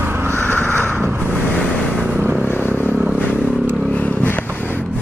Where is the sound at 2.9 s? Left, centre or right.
Right.